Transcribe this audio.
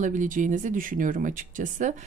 Alabileceğinizi düşünüyorum açıkçası.